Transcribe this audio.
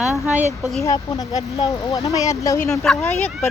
Hayag paghihapon nag-adlaw. Wa na may adlaw hinon pero hayag pa.